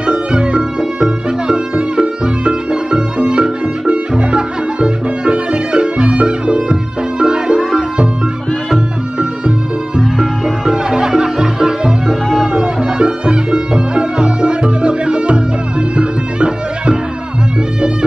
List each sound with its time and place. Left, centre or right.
0.0 s music: right
9.9 s music: centre
12.1 s music: centre
12.5 s music: right